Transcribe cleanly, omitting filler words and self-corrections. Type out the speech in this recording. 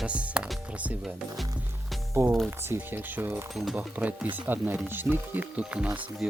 Краса, красивенна. По цих, якщо клумбах пройтись, однорічники, тут у нас дві.